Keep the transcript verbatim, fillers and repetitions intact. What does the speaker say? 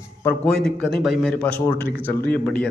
पर कोई दिक्कत नहीं भाई, मेरे पास और ट्रिक चल रही है बढ़िया।